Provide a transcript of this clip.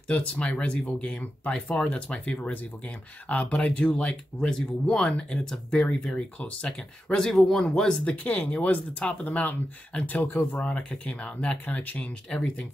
That's my Resident Evil game by far. That's my favorite Resident Evil game. But I do like Resident Evil 1, and it's a very, very close second. Resident Evil 1 was the king. It was the top of the mountain until Code Veronica came out, and that kind of changed everything.